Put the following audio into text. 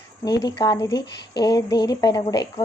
నీది కానిది దేనిపైన కూడా ఎక్కువ.